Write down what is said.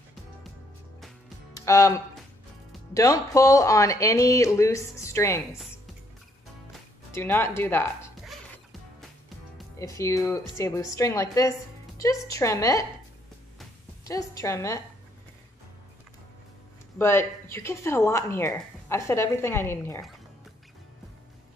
Don't pull on any loose strings. Do not do that. If you see a loose string like this, just trim it. Just trim it. But you can fit a lot in here. I fit everything I need in here.